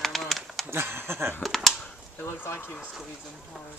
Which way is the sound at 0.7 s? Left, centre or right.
Right.